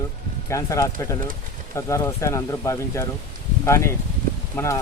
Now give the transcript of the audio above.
Cancer hospital తద్వారా వస్తాయని అందరూ భావించారు. కానీ మన